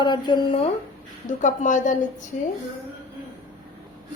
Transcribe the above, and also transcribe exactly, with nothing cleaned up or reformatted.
করার জন্য দু কাপ ময়দা নিচ্ছি।